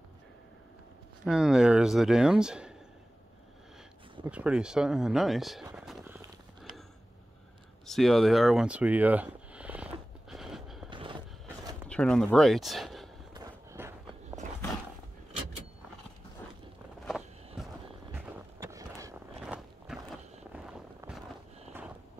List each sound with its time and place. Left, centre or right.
1.2 s speech: centre
4.3 s speech: centre
5.9 s a sound: centre
7.8 s a sound: centre
10.9 s a sound: centre
11.9 s speech: centre
13.3 s vehicle: centre
18.1 s vehicle: centre
19.4 s walk: centre